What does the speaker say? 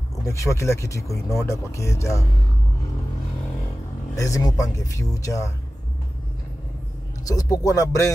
Umake sure kila kitu iko in order kwa keja. Lazima upange future. So usipokuwa na brain.